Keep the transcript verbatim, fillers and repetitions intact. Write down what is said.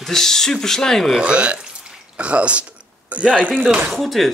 Het is super slijmerig, hè? Gast. Ja, ik denk dat het goed is.